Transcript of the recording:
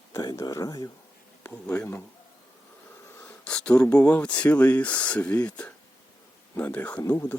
Та й до раю полинув. Стурбував цілий світ, надихнув до.